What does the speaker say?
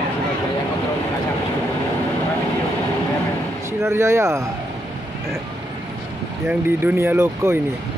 Sinarjaya yang di dunia loko ini.